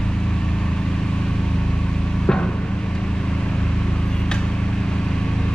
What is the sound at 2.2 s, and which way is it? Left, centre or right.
Vehicle, left.